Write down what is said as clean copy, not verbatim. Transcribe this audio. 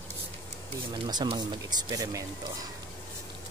Hindi naman masamang mag-eksperimento.